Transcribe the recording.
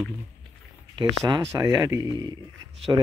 desa saya di sore.